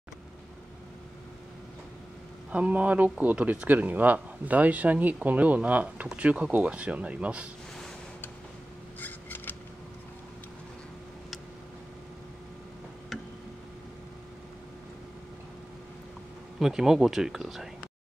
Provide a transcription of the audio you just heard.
ハンマーロックを取り付けるには、台車にこのような特注加工が必要になります。向きもご注意ください。